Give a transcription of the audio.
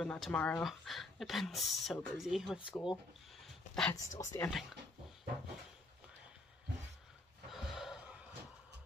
Doing that tomorrow. I've been so busy with school. That's still standing.